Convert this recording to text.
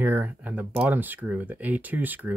Here, and the bottom screw, the A2 screw.